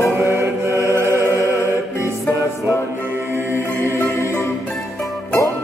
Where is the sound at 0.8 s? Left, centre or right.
Right.